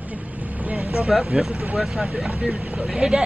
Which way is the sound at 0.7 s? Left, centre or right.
Centre.